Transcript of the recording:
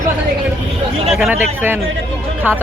এখানে দেখছেন খাঁচা।